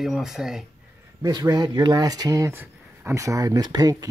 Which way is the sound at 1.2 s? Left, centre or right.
Right.